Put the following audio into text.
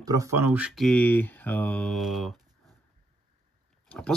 Pro fanoušky. A